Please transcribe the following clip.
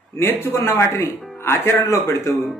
నేర్చుకున్న వాటిని ఆచరణలో పెడుతూ.